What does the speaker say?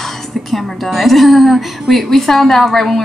The camera died. We found out right when we